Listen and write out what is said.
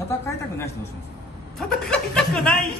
戦いたくない人どうするんですか？戦いたくない。